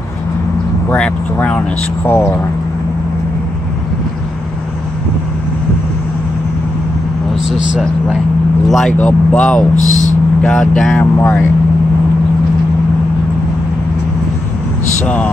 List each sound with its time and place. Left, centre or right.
0.8 s speech: centre
2.0 s speech: left
8.6 s speech: centre
8.9 s speech: left
11.0 s speech: left